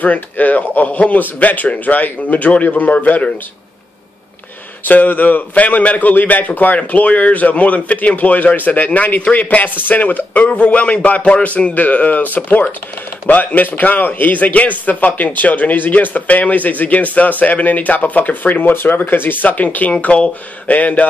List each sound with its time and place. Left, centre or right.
0.0 s speech: left
2.8 s a man's voice: left
4.8 s a man's voice: left
10.5 s a man's voice: left